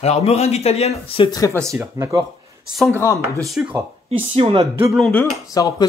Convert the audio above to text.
Alors, meringue italienne, c'est très facile, d'accord? 100 grammes de sucre. Ici, on a deux blancs d'œufs. Ça représente